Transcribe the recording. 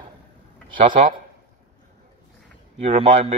Shut up. You remind me.